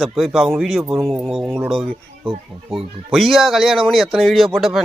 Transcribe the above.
தப்பு. இப்போ அவங்க வீடியோ உங்களோட பொய்யா கல்யாணம் பண்ணி எத்தனை வீடியோ போட்டு.